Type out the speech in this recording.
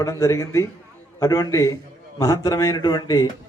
జరిగింది. అటువంటి మహత్తరమైనటువంటి.